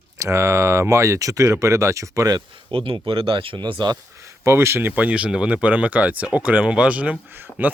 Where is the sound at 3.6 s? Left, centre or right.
Right.